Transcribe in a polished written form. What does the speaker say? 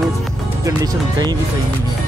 Condition कहीं भी सही नहीं है।